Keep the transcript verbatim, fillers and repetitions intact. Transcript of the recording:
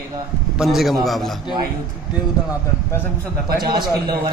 पंजे का मुकाबला। देव दनादन पैसा पूसा। पचास किलो।